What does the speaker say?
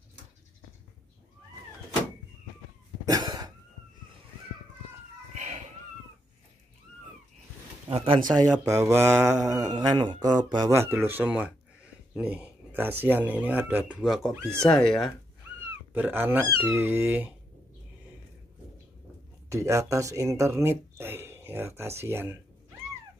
Akan saya bawa nganu ke bawah dulu semua. Nih kasihan, ini ada dua kok bisa ya beranak di atas internet. Ya kasihan.